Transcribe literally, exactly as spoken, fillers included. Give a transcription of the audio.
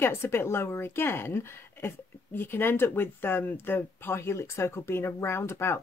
Gets a bit lower again, if you can end up with um, the parhelic circle being around about